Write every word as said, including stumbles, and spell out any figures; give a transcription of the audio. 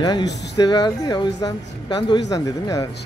Yani üst üste verdi ya, o yüzden ben de o yüzden dedim ya.